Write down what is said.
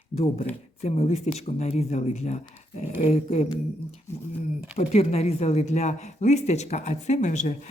Добре, це ми листячко нарізали для папір нарізали для листячка, а це ми вже.